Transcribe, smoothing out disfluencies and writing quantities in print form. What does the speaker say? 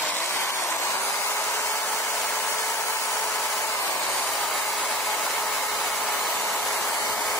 (no speech)